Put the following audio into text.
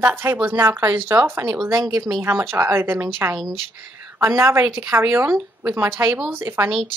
That table is now closed off and it will then give me how much I owe them in change. I'm now ready to carry on with my tables if I need.